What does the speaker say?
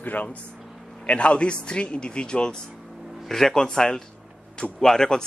Grounds and how these three individuals reconciled.